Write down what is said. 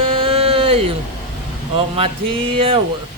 ย ออกมาเที่ยว